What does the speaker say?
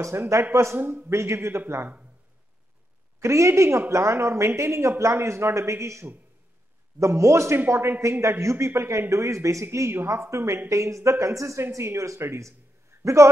That person will give you the plan. Creating a plan or maintaining a plan is not a big issue. The most important thing that you people can do is basically you have to maintain the consistency in your studies. Because